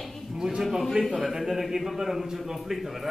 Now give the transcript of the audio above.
Mucho conflicto, depende del equipo, pero mucho conflicto, ¿verdad?